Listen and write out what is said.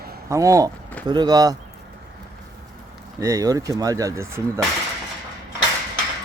항호 들어가. 예, 요렇게 말 잘 듣습니다.